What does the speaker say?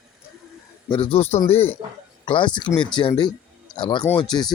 మీరు చూస్తుంది క్లాసిక్ మిర్చి అండి. రకం వచ్చేసి.